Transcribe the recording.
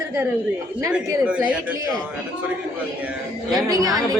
இருக்காரு அவரு. என்னன்னு கேளு, ஃப்ளைட்லயே. எப்படிங்க வந்தீங்க?